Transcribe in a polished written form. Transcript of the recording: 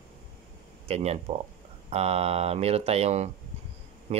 Ganyan po. Meron tayong